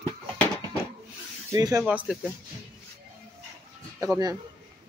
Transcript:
Oui, fais voir, s'il te plaît. C'est combien?